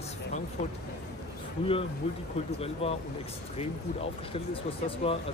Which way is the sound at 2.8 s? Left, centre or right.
Centre.